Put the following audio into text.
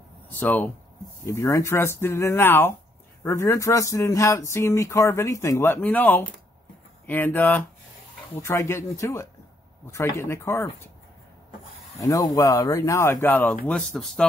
So if you're interested in an owl, or if you're interested in seeing me carve anything, let me know. And we'll try getting to it. We'll try getting it carved. I know right now I've got a list of stuff.